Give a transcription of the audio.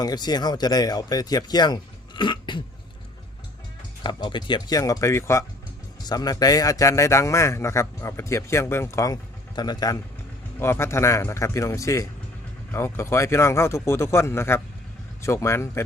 FC เฮาจะได้เอาไปเทียบเคียง ครับเอาไปเทียบเคียงเอาไปวิเคราะห์ สำนักใดอาจารย์ใดดังมานะครับเอาไปเทียบเคียงเบื้องของท่านอาจารย์อพัฒนานะครับ พี่น้อง FC เอาก็ขอให้พี่น้องเฮาทุกผู้ทุกคนนะครับ โชคมันไป